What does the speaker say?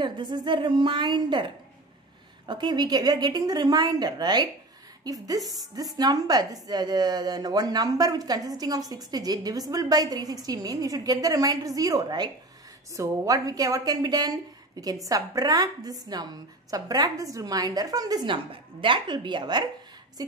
This is the remainder. Okay, we are getting the remainder, right? If this number, the one number which consisting of 6 digits divisible by 360 means you should get the remainder 0, right? So what can be done? We can subtract this remainder from this number. That will be our